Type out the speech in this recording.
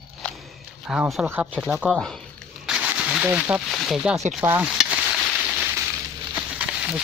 เอาซะละครับ เสร็จแล้วก็ เหมือนเดิมครับเศษหญ้าเศษฟาง